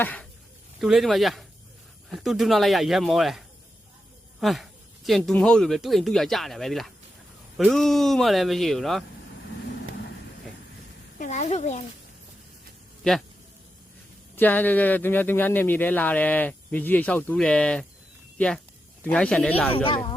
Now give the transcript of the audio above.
တူလေးဒီမှာကြာတူတူနာလိုက်ရရဲမောတယ်ဟာကျင်တူမဟုတ်လို့ပဲသူ့အိမ်သူ့ရကြတယ်ပဲဒီလားဘလို့မှလည်းမရှိဘူးနော်။ ဘာလို့ပြန် ကျန်ကျန်သူများနေမြေထဲလာတယ်မြေကြီးလျှောက်တူးတယ်ကျန်သူများရှန်ထဲလာပြီးတော့လေ။